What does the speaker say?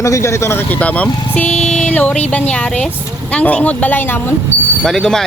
Ano gid gani to nakakita, ma'am? Si Lori Bañares, ang sa ingod balay namon. Bali,